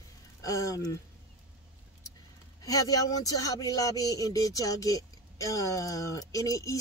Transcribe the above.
Have y'all went to Hobby Lobby and did y'all get any